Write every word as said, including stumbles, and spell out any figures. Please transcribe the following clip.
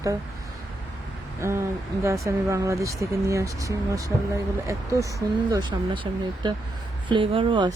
গাছ আমি বাংলাদেশ থেকে নিয়ে আসছি। মাশাআল্লাহ, এগুলো এত সুন্দর, সামনাসামনি একটা ফ্লেভারও আছে।